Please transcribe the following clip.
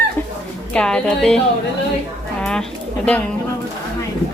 กายแต่ตี เดึง